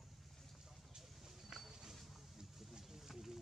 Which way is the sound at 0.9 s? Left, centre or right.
Centre.